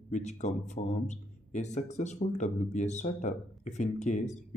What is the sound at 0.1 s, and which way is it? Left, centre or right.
A man's voice, left.